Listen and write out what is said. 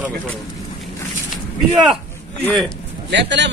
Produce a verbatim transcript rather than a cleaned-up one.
లేతలే.